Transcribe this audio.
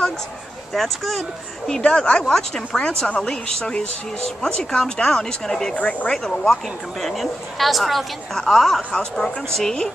That's good. He does. I watched him prance on a leash, so he's once he calms down, he's going to be a great, great little walking companion. Housebroken. Housebroken. See?